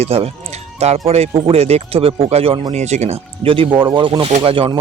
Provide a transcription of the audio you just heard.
দিতে হবে। তারপরে এই পুকুরে দেখতে হবে পোকা জন্ম নিয়েছে কিনা। যদি বড় বড় কোনো পোকা জন্ম